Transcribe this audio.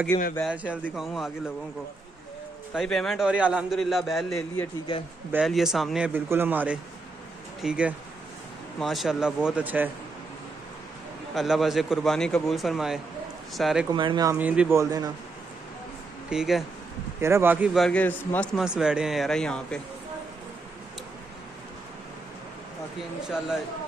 बाकी मैं बैल शैल दिखाऊँ आगे लोगों को। भाई पेमेंट और ये अल्हम्दुलिल्लाह बैल ले ली है, ठीक है। बैल ये सामने है बिल्कुल हमारे, ठीक है, माशाअल्लाह बहुत अच्छा है। अल्लाह बस कुर्बानी कबूल फरमाए। सारे कमेंट में आमीन भी बोल देना, ठीक है यार। बाकी बर्गर मस्त मस्त बैठे हैं यार यहाँ पे। बाकी इंशाल्लाह।